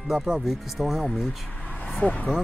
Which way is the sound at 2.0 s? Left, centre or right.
Left.